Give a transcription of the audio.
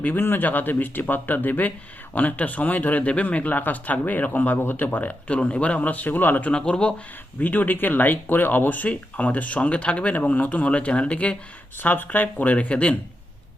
বিভিন্ন জায়গাতে বৃষ্টিপাতটা দেবে, অনেকটা সময় ধরে দেবে, মেঘলা আকাশ থাকবে, এরকমভাবে হতে পারে। চলুন এবারে আমরা সেগুলো আলোচনা করব। ভিডিওটিকে লাইক করে অবশ্যই আমাদের সঙ্গে থাকবেন এবং নতুন হলে চ্যানেলটিকে সাবস্ক্রাইব করে রেখে দিন।